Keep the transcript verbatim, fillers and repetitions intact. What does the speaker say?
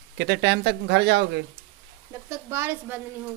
कितने टाइम तक घर जाओगे? जब तक बारिश बंद नहीं होगी।